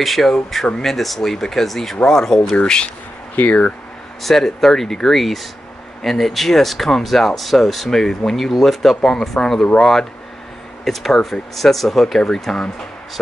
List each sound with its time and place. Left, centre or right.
0.0 s speech: centre
0.9 s speech: centre
2.5 s speech: centre
3.3 s speech: left
4.2 s speech: centre
10.9 s speech: centre